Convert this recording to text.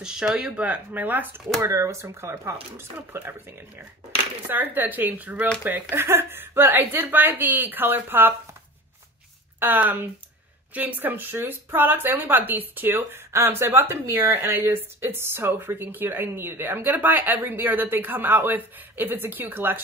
To show you, but my last order was from ColourPop. I'm just gonna put everything in here. Okay, sorry if that changed real quick. But I did buy the ColourPop Dreams Come True products. I only bought these two. So I bought the mirror and it's so freaking cute. I needed it. I'm gonna buy every mirror that they come out with if it's a cute collection.